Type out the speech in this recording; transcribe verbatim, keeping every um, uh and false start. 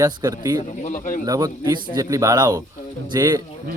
અભ્યાસ કરતી લગભગ ત્રીસ જેટલી બાળાઓ જે.